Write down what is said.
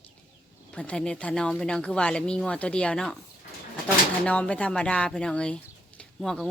เพิ่นทะนุถนอมพี่น้องคือว่าแล้วมีงัวตัวเดียวเนาะ ก็ต้องถนอมเป็นธรรมดาพี่น้องเอ้ย งัวก็